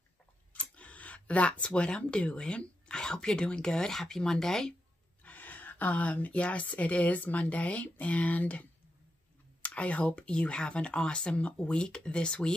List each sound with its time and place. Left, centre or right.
0.5 s speech: left; by 4.7 s centre
5.2 s speech: left; by 12.5 s centre